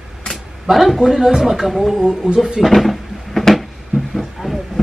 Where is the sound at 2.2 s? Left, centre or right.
Right.